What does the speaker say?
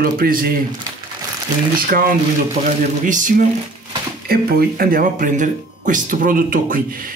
L'ho presi in un discount, quindi ho pagato pochissimo. E poi andiamo a prendere questo prodotto qui.